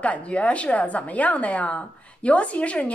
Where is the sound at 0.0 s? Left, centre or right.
Left.